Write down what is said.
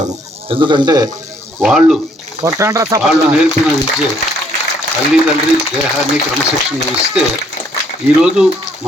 ఎందుకంటే వాళ్ళు నేర్పిన విద్య, తల్లిదండ్రి దేహాన్ని క్రమశిక్షణ ఇస్తే ఈరోజు.